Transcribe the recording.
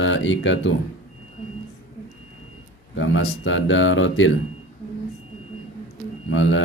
Malaikatu kamastadaratil.